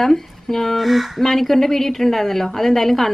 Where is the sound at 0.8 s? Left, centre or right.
Centre.